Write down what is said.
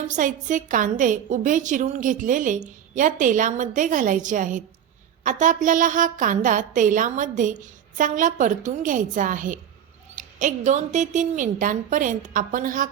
साईजचे कांदे उभे चिरून घेतलेले या तेलामध्ये घालायचे आहेत. आता आपल्याला हा कांदा तेलामध्ये चांगला परतून घ्यायचा आहे. एक 2 ते 3 मिनिटांपर्यंत आपण हा